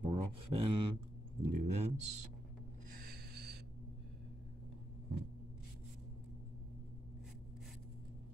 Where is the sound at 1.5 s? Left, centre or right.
Right.